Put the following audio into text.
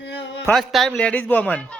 First time ladies Boman.